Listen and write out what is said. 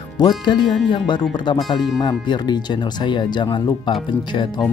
Buat kalian yang baru pertama kali mampir di channel saya, jangan lupa pencet.